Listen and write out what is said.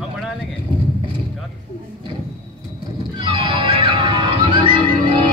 हम बना लेंगे।